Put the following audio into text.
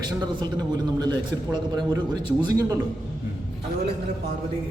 ഇലക്ഷന്റെ റിസൾട്ടിന് പോലും നമ്മളിൽ എക്സിറ്റ് പോളൊക്കെ പറയുമ്പോൾ ഒരു ചൂസിങ് ഉണ്ടല്ലോ. അതുപോലെ ഇന്നലെ പാർവതി.